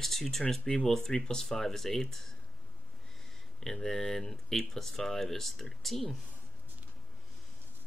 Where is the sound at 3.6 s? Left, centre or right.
Centre.